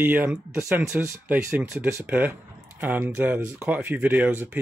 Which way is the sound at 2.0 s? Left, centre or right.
Centre.